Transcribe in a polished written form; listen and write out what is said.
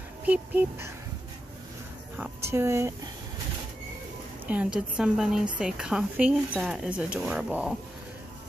Peep, peep. Hop to it. And did somebody say coffee? That is adorable.